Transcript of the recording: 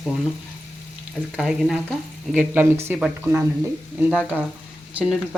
Spoon. అది కాగినాక గిట్లా mixie పట్టుకున్నానండి. ఇందాక చిన్నుల్లిపాయ.